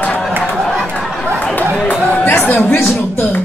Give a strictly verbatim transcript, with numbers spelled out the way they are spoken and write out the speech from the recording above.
That's the original thug.